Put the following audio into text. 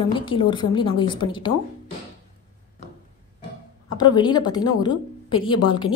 Family, கீழே ஒரு family நாங்கள் யூஸ் பண்ணிக்கிட்டோம். அப்புறம் வெளியில் பார்த்திங்கன்னா ஒரு பெரிய பால்கனி.